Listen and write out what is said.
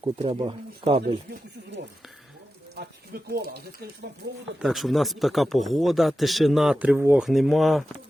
Треба кабель. Так що в нас така погода, тишина, тривог нема.